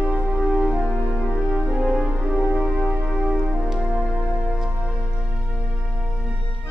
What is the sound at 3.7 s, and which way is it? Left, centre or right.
Music, centre.